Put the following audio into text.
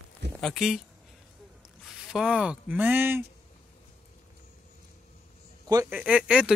Aquí. Fuck, man. Esto.